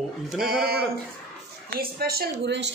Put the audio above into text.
इतने सारे प्रोडक्ट। ये स्पेशल गुरुंश।